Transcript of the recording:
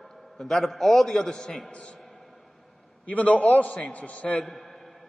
than that of all the other saints, even though all saints are said